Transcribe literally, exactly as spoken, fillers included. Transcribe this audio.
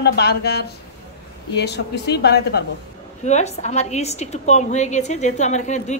আমরা বার্গার ইয়ে সব কিছুই বানাতে পারবো। ভিউয়ার্স, আমার ইস্ট একটু কম হয়ে গিয়েছে, যেহেতু আমার এখানে দুই।